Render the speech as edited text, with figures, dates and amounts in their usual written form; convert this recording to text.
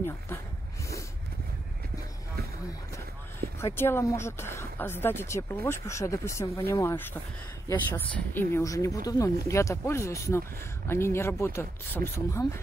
Понятно. Вот. Хотела, может, сдать эти Apple Watch, потому что я, допустим, понимаю, что я сейчас ими уже не буду, ну, я-то пользуюсь, но они не работают с Samsung.